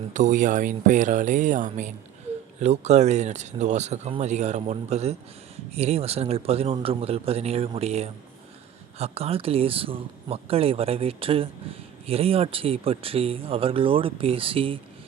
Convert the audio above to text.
தூய ஆவியின் பெயராலே ஆமேன். லூக்கா எழுதிய நற்செய்தி வாசகம், அதிகாரம் 9, இறை வசனங்கள் 11 முதல் 17 முடிய. அக்காலத்தில் இயேசு மக்களை வரவேற்று இறையாட்சியைப் பற்றி அவர்களோடு பேசி.